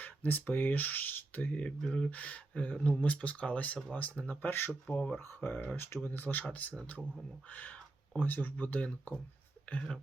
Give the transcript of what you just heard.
Не спиш, ти, ну, ми спускалися, власне, на перший поверх, щоб не залишатися на другому. Ось в будинку.